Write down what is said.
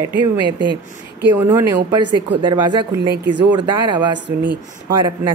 बैठे हुए थे कि उन्होंने ऊपर से दरवाज़ा खुलने की ज़ोरदार आवाज़ सुनी और अपना।